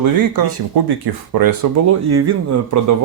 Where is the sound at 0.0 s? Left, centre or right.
Right.